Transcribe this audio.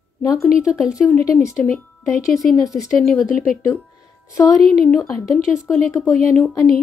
నాకు నీతో కలిసి ఉండటం ఇష్టమే, దయచేసి నా సిస్టర్ని వదిలిపెట్టు, సారీ నిన్ను అర్థం చేసుకోలేకపోయాను అని.